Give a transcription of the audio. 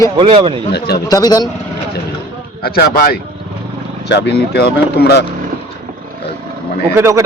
বললে হবে নাকি? চাবি দেন। আচ্ছা ভাই, চাবি নিতে হবে না তোমরা মানে ওকে।